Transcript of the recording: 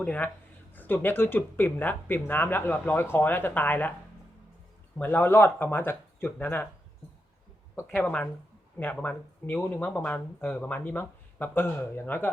เนี่ยนะ จุดเนี้ยคือจุดปิ่มแล้วปิ่มน้ำแล้วแบบลอยคอแล้วจะตายแล้ว เหมือนเรารอดออกมาจากจุดนั้นอะ แค่ประมาณเนี่ยประมาณนิ้วหนึ่งมั้งประมาณประมาณนี้มั้งแบบอย่างน้อยก็